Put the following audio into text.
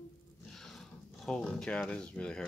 Holy cow, this is really hurt.